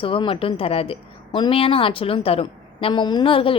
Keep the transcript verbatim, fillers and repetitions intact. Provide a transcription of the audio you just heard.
சுவை மட்டும் தராது, உண்மையான ஆற்றலும் தரும். நம்ம முன்னோர்கள்.